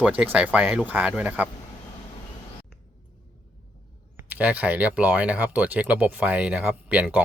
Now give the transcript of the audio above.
ตรวจเช็คสายไฟให้ลูกค้าด้วยนะครับ แก้ไขเรียบร้อยนะครับ ตรวจเช็คระบบไฟนะครับ เปลี่ยนกล่อง